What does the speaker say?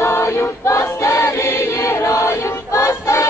Пастирі грають, пастирі.